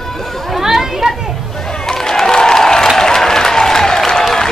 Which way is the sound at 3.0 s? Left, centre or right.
Centre.